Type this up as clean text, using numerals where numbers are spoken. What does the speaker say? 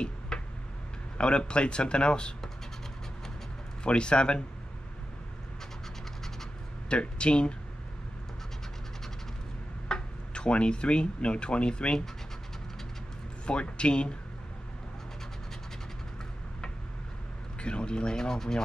I would have played something else. 47. 13. 23. No 23. 14. Good old label. We don't